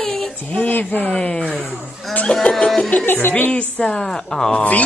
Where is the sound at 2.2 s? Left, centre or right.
Centre.